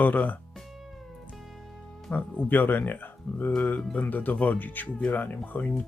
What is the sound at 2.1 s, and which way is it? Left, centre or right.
Speech, left.